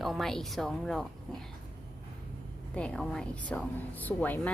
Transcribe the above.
ออกมาอีกสองดอกเนี่ย แตกออกมาอีกสองสวยมาก